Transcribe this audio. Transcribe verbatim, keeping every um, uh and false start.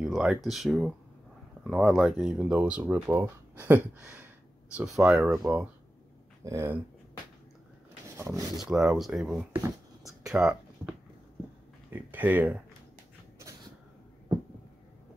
You like the shoe? I know I like it, even though it's a ripoff. It's a fire ripoff. And I'm just glad I was able to cop a pair.